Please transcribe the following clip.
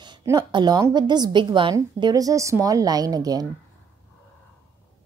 Now along with this big one, there is a small line again.